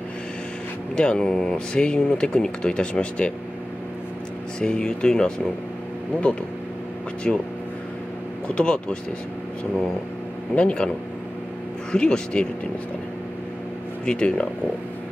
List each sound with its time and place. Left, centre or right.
0.9 s speech: centre
4.6 s speech: centre
7.3 s speech: centre
8.5 s speech: left
10.5 s speech: left
11.9 s speech: centre
14.0 s speech: left